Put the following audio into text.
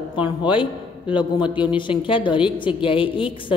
પણ હોય. લઘુમતીઓની સંખ્યા દરેક જગ્યાએ એક.